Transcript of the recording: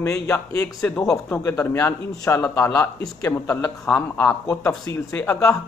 में या 1 से 2 हफ्तों के दरमियान इंशाअल्लाह ताला इसके मुतल्लिक हम आपको तफसील से आगाह।